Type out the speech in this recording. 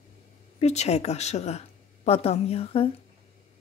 Bir çay qaşığı badam yağı.